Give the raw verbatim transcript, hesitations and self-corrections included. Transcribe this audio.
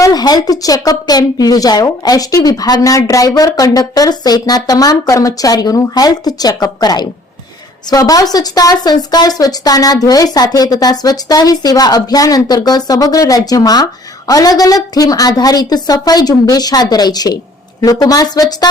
Health checkup camp યોજાયો. ST વિભાગના driver, conductor સહિતના તમામ કર્મચારીઓનું હેલ્થ ચેકઅપ કરાયું. સ્વભાવ સ્વચ્છતા, સંસ્કાર સ્વચ્છતાના ધ્યેય સાથે તથા સ્વચ્છતા હી સેવા અભિયાન અંતર્ગત સમગ્ર રાજ્યમાં અલગ અલગ થીમ આધારિત સફાઈ ઝુંબેશ હાથ ધરાઈ છે. લોકોમાં સ્વચ્છતા.